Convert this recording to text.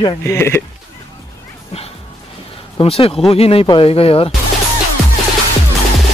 जाएंगे। तुमसे हो ही नहीं पाएगा यार।